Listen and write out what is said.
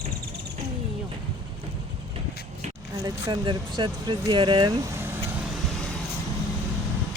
Aleksander przed fryzjerem.